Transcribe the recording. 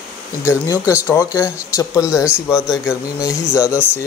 गर्मियों का स्टॉक है। चप्पल ज़ाहिर सी बात है गर्मी में ही ज़्यादा सेल।